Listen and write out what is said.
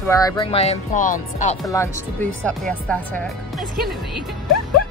Where I bring my own plants out for lunch to boost up the aesthetic. It's killing me.